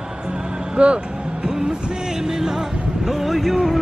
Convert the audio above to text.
Go.